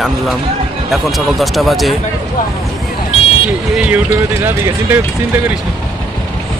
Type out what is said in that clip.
আনলাম। এখন সকাল 10টা বাজে। ইউটিউবে তুই যাবি, চিন্তা করিস না।